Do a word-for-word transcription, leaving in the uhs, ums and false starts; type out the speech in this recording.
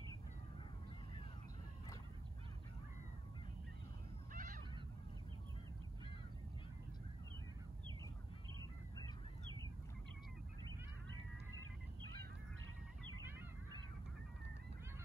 (no speech)